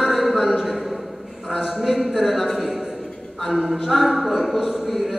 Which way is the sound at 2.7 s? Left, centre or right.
Centre.